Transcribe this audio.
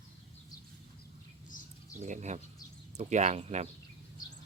นี่นะครับ ลูกยางนะครับ